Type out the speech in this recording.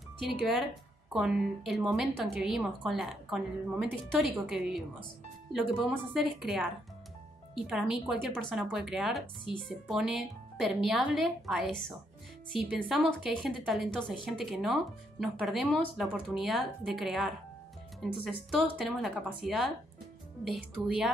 Tiene que ver con el momento en que vivimos, con el momento histórico que vivimos. Lo que podemos hacer es crear. Y para mí cualquier persona puede crear si se pone permeable a eso. Si pensamos que hay gente talentosa y gente que no, nos perdemos la oportunidad de crear. Entonces todos tenemos la capacidad de estudiar.